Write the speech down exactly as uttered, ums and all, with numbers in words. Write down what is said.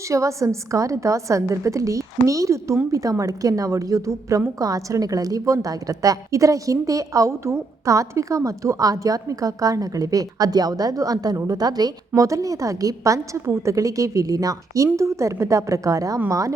ಶವ ಸಂಸ್ಕಾರದ ಸಂದರ್ಭದಲ್ಲಿ ನೀರು ತುಂಬಿದ ಮಡಕೆಯನ್ನ ಒಡೆಯೋದು ಪ್ರಮುಖ ಆಚರಣೆಗಳಲ್ಲಿ ಒಂದಾಗಿರುತ್ತೆ. ಇದರ ಹಿಂದೆ ಹೌದು ತಾತ್ವಿಕ ಮತ್ತು ಆಧ್ಯಾತ್ಮಿಕ ಕಾರಣಗಳಿವೆ. ಅದ್ಯಾವುದಾದ್ರು ಅಂತ ನೋಡೋದಾದ್ರೆ, ಮೊದಲನೆಯದಾಗಿ ಪಂಚಭೂತಗಳಿಗೆ ವಿಲೀನ. ಹಿಂದೂ ಧರ್ಮದ ಪ್ರಕಾರ ಮಾನವ.